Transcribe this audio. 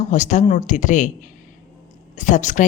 ಹೊಸದಾಗಿ ನೋಡ್ತಿದ್ರೆ ಸಬ್ಸ್ಕ್ರೈಬ್.